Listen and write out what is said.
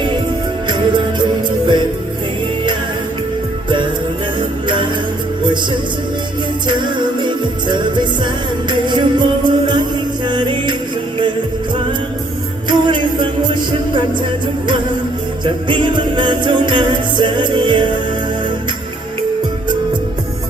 ให้ดาวช่วยเป็นพยาน ดาวนับล้านว่าฉันจะมีแค่เธอมีแค่เธอไปแสนปี จะบอกว่ารักให้เธอได้ยินสักหนึ่งครั้ง พูดให้ฟังว่าฉันรักเธอทุกวันจากนี้มันนานเท่านานสัญญา